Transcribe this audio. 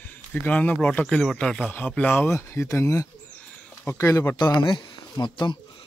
ഈ കാണുന്ന പ്ലോട്ടൊക്കെ ഇതിൽ പെട്ടാട്ടോ. ആ പ്ലാവ്, ഈ തെങ്ങ് ഒക്കെ ഇതിൽ പെട്ടതാണ്. മൊത്തം.